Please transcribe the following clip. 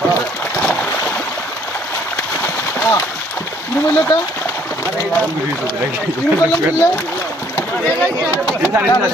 কিরম হইলো? কিরম করলাম?